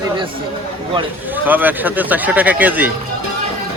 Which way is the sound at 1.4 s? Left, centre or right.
Centre.